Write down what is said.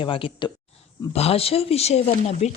ವಿಷಯವಾಗಿತ್ತು. ಭಾಷಾ ವಿಷಯವನ್ನು ಬಿಟ್ಟು.